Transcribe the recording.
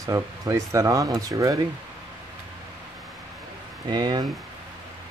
So place that on once you're ready. And